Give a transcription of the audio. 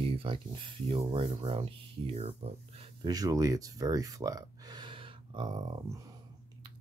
I can feel right around here, but visually it's very flat.